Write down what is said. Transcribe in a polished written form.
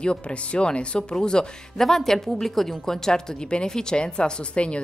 Di oppressione e sopruso davanti al pubblico di un concerto di beneficenza a sostegno.